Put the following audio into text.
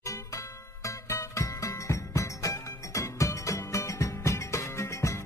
(no speech)